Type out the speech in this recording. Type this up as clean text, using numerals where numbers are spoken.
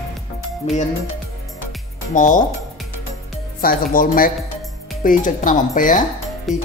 មានថ្ម 40 V max 2.5 អាំពែ។